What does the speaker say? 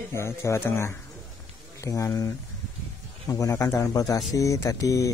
Ya, Jawa Tengah. Dengan menggunakan transportasi tadi.